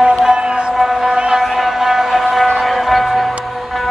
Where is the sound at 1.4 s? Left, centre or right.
Centre.